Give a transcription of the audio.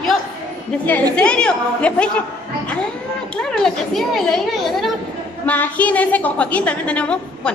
Yo decía, ¿en serio? Y después dije, ah, claro, la que hacía de la hija de Llanera. Imagínense, con Joaquín también tenemos, bueno,